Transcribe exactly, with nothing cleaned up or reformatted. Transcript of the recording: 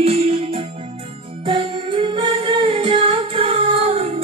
തന്മകനാക്കാൻ.